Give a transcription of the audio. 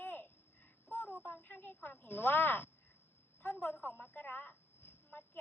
ผู้รู้บางท่านให้ความเห็นว่า ท่อนบนของมกระ มักเกี่ยว